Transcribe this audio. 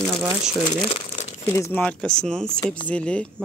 Var şöyle Filiz markasının sebzeli.